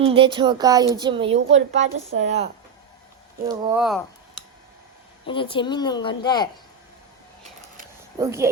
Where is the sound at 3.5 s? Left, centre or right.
Centre.